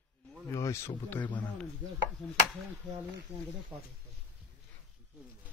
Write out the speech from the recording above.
یِہوٚے چھُسو بہٕ تۄہہِ وَنان۔